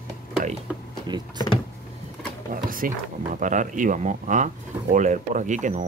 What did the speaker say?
Ahí, listo. Ahora sí, vamos a parar y vamos a oler por aquí que no